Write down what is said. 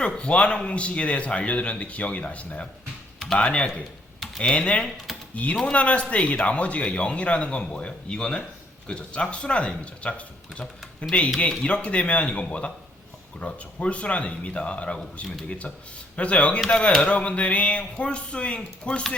구하는 공식에 대해서 알려드렸는데 기억이 나시나요? 만약에 n을 2로 나눴을 때 이게 나머지가 0이라는 건 뭐예요? 이거는 그죠? 짝수라는 의미죠. 짝수. 그죠? 근데 이게 이렇게 되면 이건 뭐다? 그렇죠. 홀수라는 의미다라고 보시면 되겠죠. 그래서 여기다가 여러분들이 홀수의